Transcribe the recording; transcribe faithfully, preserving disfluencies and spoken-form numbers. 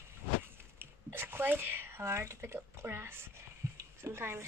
It's quite hard to pick up grass sometimes.